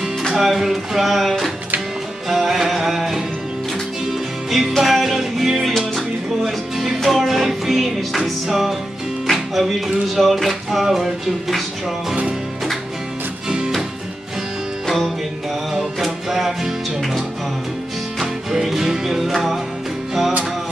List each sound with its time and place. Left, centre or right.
0.3 s music: centre
9.3 s speech: centre
10.0 s music: centre
16.0 s music: centre
18.5 s music: centre